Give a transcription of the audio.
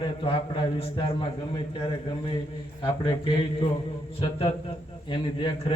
તો આપણા વિસ્તારમાં ગમે ત્યારે ગમે આપણે કહીએ તો સતત એની દેખરેખ.